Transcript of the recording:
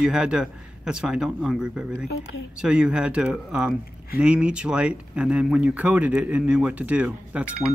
You had to, that's fine, don't ungroup everything. Okay. So you had to name each light, and then when you coded it, it knew what to do. That's wonderful.